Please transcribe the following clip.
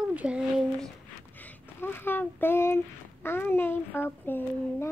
James, that have been my name open.